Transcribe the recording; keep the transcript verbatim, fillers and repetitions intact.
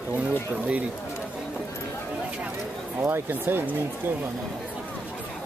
The one with the lady. All I can say, it means good right now.